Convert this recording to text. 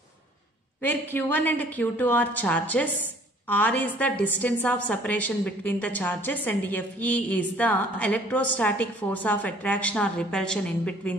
Where Q1 and Q2 are charges, R is the distance of separation between the charges and Fe is the electrostatic force of attraction or repulsion in between.